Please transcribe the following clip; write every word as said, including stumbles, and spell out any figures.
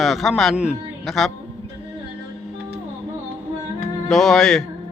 ค่ามันนะครับ โดย